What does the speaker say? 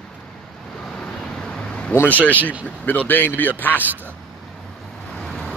Woman says she's been ordained to be a pastor.